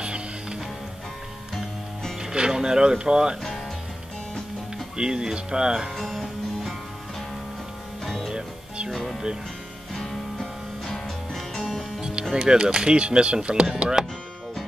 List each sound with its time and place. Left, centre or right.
0.0 s music: right
1.5 s music: centre
2.2 s speech: centre
4.9 s speech: centre
5.8 s speech: centre
8.0 s music: centre
8.3 s music: centre
8.9 s music: centre
12.0 s music: right
12.3 s speech: centre